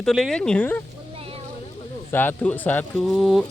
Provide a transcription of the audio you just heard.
ตัวเล็กๆนี่หือ สาธุสาธุ